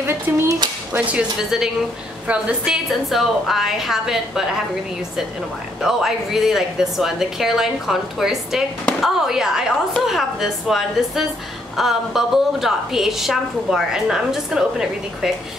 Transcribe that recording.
It to me when she was visiting from the States, and so I have it, but I haven't really used it in a while. Oh, I really like this one, the Careline Contour Stick. Oh yeah, I also have this one. This is Bubble.ph shampoo bar, and I'm just gonna open it really quick.